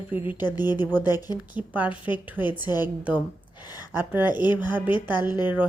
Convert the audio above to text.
পিউরিটা দিয়ে দিব। দেখেন কি পারফেক্ট হয়েছে একদম। আপনারা এভাবে তালের রস।